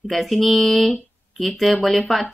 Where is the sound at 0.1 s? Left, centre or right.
Centre.